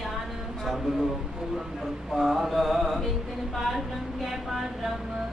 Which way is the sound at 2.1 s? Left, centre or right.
Centre.